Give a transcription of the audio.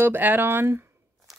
Add-on.